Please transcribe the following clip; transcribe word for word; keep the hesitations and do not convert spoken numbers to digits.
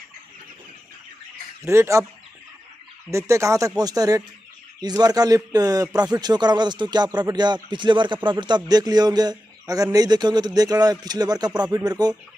Rate अब देखते हैं कहाँ तक पहुँचता है रेट। इस बार का lift profit show कराऊंगा दोस्तों, क्या प्रॉफिट गया। पिछले बार का प्रॉफिट तो आप देख लिए होंगे, अगर नहीं देखे होंगे तो देख लेना। पिछले बार का प्रॉफिट मेरे को।